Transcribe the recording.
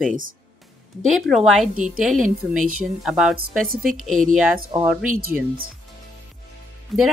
They provide detailed information about specific areas or regions. There